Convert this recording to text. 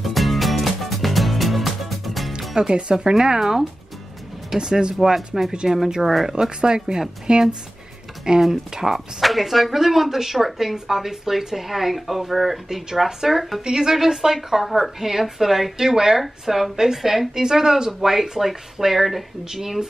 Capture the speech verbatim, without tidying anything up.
Okay, so for now, this is what my pajama drawer looks like. We have pants and tops. Okay, so I really want the short things obviously to hang over the dresser. But these are just like Carhartt pants that I do wear, so they stay. These are those white like flared jeans.